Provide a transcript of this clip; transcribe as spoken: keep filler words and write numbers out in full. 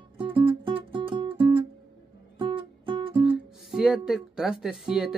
siete, traste siete.